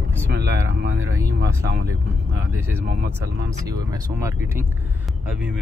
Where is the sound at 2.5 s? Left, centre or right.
Centre.